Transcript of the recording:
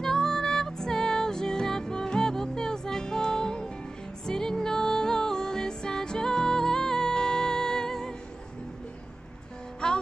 No one ever tells you that forever feels like home. Sitting all alone inside your head. How